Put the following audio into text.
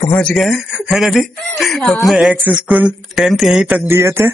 पहुंच गए है ना दी, अपने ex school 10th यहीं तक दिए थे।